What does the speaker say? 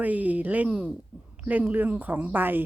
วยเร่งเรื่องของใบ